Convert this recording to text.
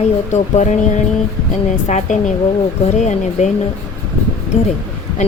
તો પરણ્યાણી અને સાતેને વહુઓ ઘરે અને બહેનો ઘરે. અને.